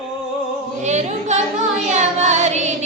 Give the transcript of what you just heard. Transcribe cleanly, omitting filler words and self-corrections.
ఎరుకను ఎవరిని.